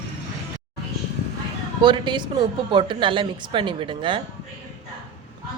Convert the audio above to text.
1 teaspoon உப்பு போட்டு நல்லா மிக்ஸ் பண்ணி விடுங்க.